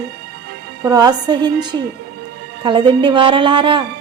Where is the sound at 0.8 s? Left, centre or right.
Centre.